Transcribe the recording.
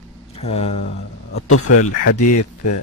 الطفل حديث.